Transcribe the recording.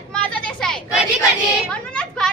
माझा देश आहे. कधी कधी. म्हणूनच.